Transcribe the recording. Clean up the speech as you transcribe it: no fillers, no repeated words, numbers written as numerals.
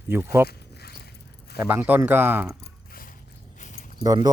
อยู่ครบ แต่บางต้นก็ โดนด้วง